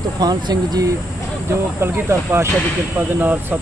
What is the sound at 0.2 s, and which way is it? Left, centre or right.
Speech, right.